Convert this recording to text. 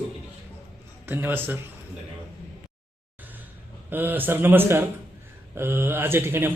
केली. धन्यवाद सर. धन्यवाद. सर नमस्कार. आज या ठिकाणी.